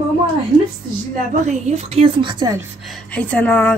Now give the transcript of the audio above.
ماما راه نفس الجلابه غير هي في قياس مختلف، حيت أنا.